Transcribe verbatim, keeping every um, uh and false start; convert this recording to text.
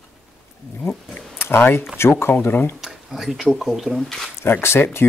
I, Joe Calderon, I, Joe Calderon, accept you.